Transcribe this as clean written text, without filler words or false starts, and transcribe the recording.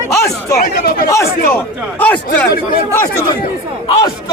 8, 8, 8, 8, 2, 8।